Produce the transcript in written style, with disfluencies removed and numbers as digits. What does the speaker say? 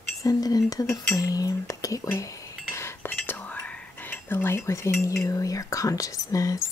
Send it into the flame, the gateway, the door, the light within you, your consciousness.